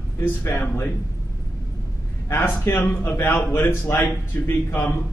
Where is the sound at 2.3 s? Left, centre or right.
Left.